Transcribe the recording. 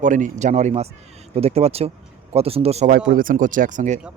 পড়েনি জানুয়ারি মাস। তো দেখতে পাচ্ছ কত সুন্দর সবাই পরিবেশন করছে একসঙ্গে।